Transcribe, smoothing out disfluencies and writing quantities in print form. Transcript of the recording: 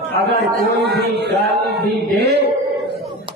अगर कोई भी गाली भी दे।